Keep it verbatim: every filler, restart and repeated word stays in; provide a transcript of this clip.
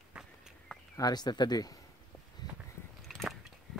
Aris na tadi.